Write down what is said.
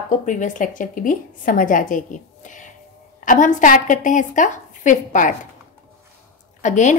आपको previous lecture की भी समझ आ जाएगी। अब हम स्टार्ट करते हैं इसका fifth part. Again.